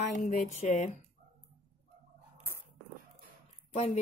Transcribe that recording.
Invece.